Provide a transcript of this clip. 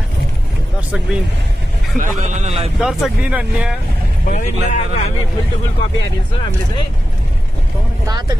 दर्शकबिन, दर्शकबिन अन्य। हामी फुल to full coffee हानिन्छौँ हामीले चाहिँ। तातो।